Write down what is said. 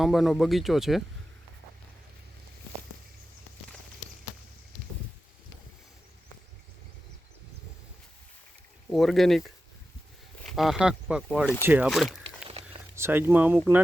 આંબાનો બગીચો છે. ઓર્ગેનિક આ શાક પાકવાળી છે. આપણે સાઈઝમાં અમુક નાની.